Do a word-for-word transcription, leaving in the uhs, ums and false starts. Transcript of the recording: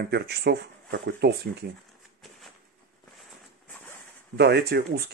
Ампер часов, такой толстенький. Да, эти узкие.